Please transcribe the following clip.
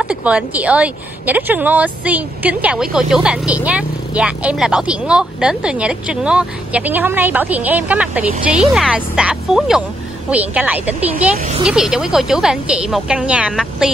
Tuyệt vời anh chị ơi. Nhà đất Rừng Ngô xin kính chào quý cô chú và anh chị nha. Dạ em là Bảo Thiện Ngô, đến từ nhà đất Rừng Ngô. Dạ thì ngày hôm nay Bảo Thiện em có mặt tại vị trí là xã Phú Nhuận, huyện Cai Lậy, tỉnh Tiền Giang, giới thiệu cho quý cô chú và anh chị một căn nhà mặt tiền.